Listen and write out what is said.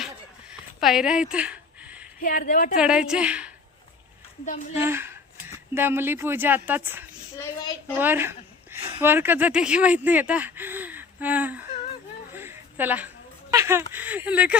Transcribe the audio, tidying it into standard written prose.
पायऱ्या आहेत हे अर्धे वाट. चढायचे. हा. दमली पूजा आताच. वर वर का जाते की माहित नाही आता. हा. चला. लय.